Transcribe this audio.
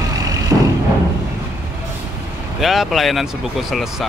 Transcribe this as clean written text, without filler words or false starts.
Ya, pelayanan sebuku selesai.